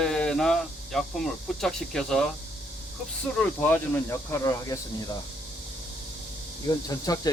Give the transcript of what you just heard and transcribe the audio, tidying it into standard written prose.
나 약품을 부착시켜서 흡수를 도와주는 역할을 하겠습니다. 이건 전착제.